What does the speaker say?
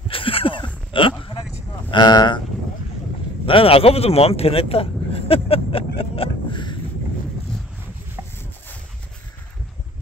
어? 아, 난 아까부터 마음 편했다.